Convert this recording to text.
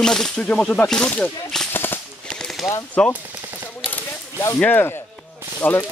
Medyk przyjdzie może na chirurgię. Co? Nie, ale.